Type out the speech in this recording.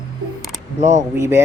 ลอก V